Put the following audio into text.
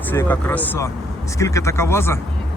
Це яка краса. Скільки така ваза?